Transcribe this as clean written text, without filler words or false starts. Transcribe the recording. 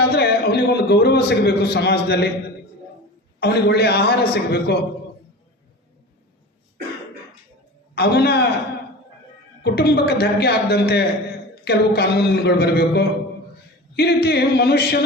ಆದರೆ ಅವನಿಗೊಂದು ಗೌರವ ಸಿಗಬೇಕು ಸಮಾಜದಲ್ಲಿ, ಅವನಿಗೆ ಒಳ್ಳೆಯ ಆಹಾರ ಸಿಗಬೇಕು, ಅವನ ಕುಟುಂಬಕ್ಕೆ ಧಕ್ಕೆ ಆಗದಂತೆ ಕೆಲವು ಕಾನೂನುಗಳು ಬರಬೇಕು. ಈ ರೀತಿ ಮನುಷ್ಯನ.